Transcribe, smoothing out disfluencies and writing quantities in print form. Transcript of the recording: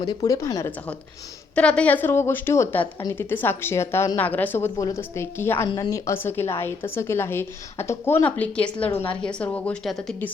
पुढे पाहणारच आहोत. तर आता ह्या सर्व गोष्टी होतात आणि तिथे साक्षी आता नागराजसोबत बोलत असते की ह्या अण्णांनी असं केलं आहे, तसं केलं आहे, आता कोण आपली केस लढवणार, हे सर्व गोष्टी आता ती.